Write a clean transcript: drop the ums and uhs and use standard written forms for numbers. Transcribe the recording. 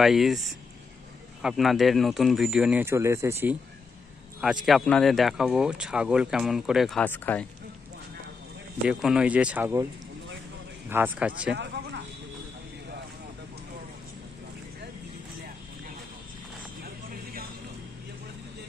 Guys, আপনাদের নতুন video নিয়ে চলে এসেছি। আজকে আপনাদের দেখাবো ছাগল কেমন করে ঘাস খায়। দেখুন, ওই যে ছাগল ঘাস খাচ্ছে।